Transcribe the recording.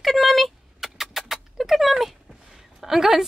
Look at mommy. Look at mommy. I'm going.